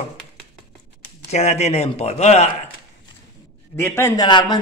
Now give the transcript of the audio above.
Gelatina in polvere. Ora dipende da.